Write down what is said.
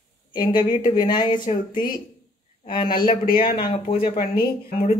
எங்கள் வீட்டு விநாயகர் சதுர்த்தி நல்லபடியாக நாங்கள் பூஜை பண்ணி முடிஞ்சு.